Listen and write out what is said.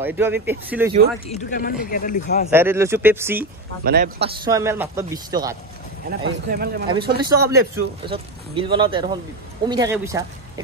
এইটো আমি পেপচি লৈছো। এইটো কিমান টকীয়া এটা লিখা আছে? তাতে লৈছো পেপচি, মানে 500 ml মাত্ৰ 20 টকাত। এনে 500 ml? আমি 40 টকা বুলি ভাবিছো, তাৰপিছত বিল বনাওঁতে দেখোন কমি থাকে পইচা।